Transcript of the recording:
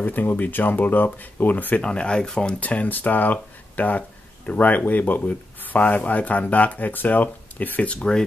Everything will be jumbled up. It wouldn't fit on the iPhone 10 style dock the right way, but with 5 Icon DockXL, it fits great.